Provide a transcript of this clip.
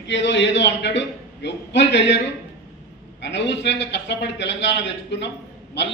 ఏదో ఏదో అంటాడు, ఎవ్వరు చెయ్యరు. అనవసరంగా కష్టపడి తెలంగాణ తెచ్చుకున్నాం. మళ్ళీ.